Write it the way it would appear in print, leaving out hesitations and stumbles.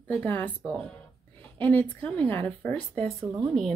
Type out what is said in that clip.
the gospel. And it's coming out of 1 Thessalonians.